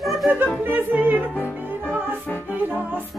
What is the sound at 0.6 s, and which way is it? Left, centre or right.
Music, right.